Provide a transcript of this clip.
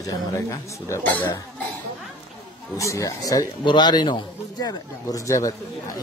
Mereka sudah pada usia. Saya baru ada ini, baru jabat.